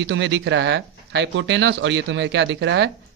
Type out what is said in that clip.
तुम्हें दिख रहा है हाइपोटेनस, और ये तुम्हें क्या दिख रहा है?